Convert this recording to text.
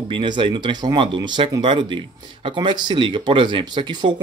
Bobinas aí no transformador, no secundário dele. Aí como é que se liga? Por exemplo, se aqui for o